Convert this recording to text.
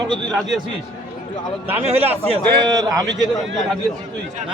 তুই রাজি আছিস? দামে হইলে আসি। আমি যেটা তুই রাজি আছিস তুই?